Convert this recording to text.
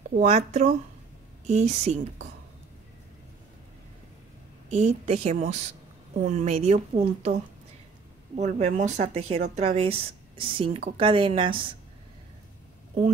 4 y 5. Y tejemos un medio punto. Volvemos a tejer otra vez 5 cadenas,